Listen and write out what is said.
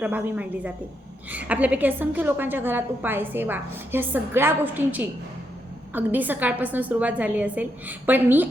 प्रभावी मानली जाते. आपल्यापैकी असंख्य लोकांच्या घरात उपाय, सेवा ह्या सगळ्या गोष्टींची अगदी सकाळपासून सुरुवात झाली असेल, पण मी.